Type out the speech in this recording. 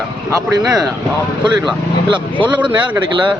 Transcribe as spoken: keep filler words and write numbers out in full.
அப்படின்னு சொல்லியிருக்கலாம். இல்லை, சொல்லக்கூட நேரம் கிடைக்கல.